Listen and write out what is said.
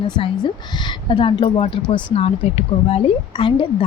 Size దాంట్లో water పోసి నానబెట్టుకోవాలి. అండ్.